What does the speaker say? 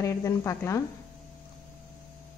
வரையிறதுன்னு பார்க்கலாம்.